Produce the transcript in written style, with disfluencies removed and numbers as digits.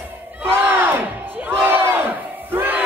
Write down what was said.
5, 4, 3.